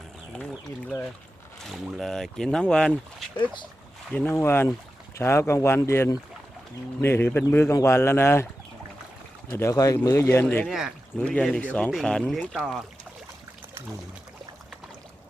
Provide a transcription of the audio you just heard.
โอ้อิ่มเลย อิ่มเลยกินทั้งวัน กินทั้งวัน เช้ากลางวันเย็น นี่ถือเป็นมื้อกลางวันแล้วนะ เดี๋ยวค่อยมื้อเย็นอีก เนี่ย มื้อเย็นอีกสองขัน เลี้ยงต่อ อืม